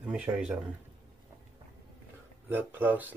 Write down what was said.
Let me show you something. Look closely.